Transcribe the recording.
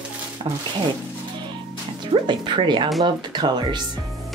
Okay, that's really pretty. I love the colors.